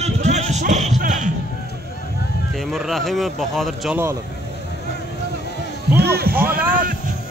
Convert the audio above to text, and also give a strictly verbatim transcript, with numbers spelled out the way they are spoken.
Temur Rahimov, Bahodir Jalolov. Bu holat.